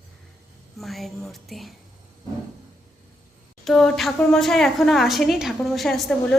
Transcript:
মায়ের মূর্তি। তো ঠাকুরমশাই এখনও আসেনি, ঠাকুরমশাই আসতে বলেও।